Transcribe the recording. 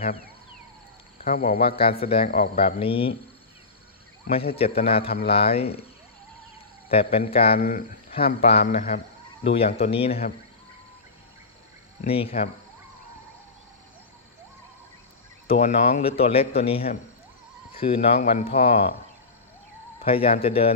ครับ เขาบอกว่าการแสดงออกแบบนี้ ไม่ใช่เจตนาทำร้าย แต่เป็นการห้ามปรามนะครับ ดูอย่างตัวนี้นะครับ นี่ครับ ตัวน้องหรือตัวเล็กตัวนี้ครับ คือน้องวันพ่อ พยายามจะเดิน